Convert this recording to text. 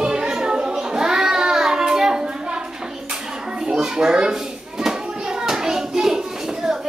Four squares.